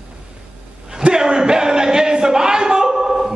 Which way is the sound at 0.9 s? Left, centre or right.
Centre.